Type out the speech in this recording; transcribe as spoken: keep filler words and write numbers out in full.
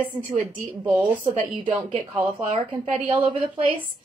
This into a deep bowl so that you don't get cauliflower confetti all over the place.